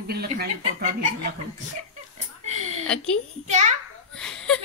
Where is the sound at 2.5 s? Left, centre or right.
Centre.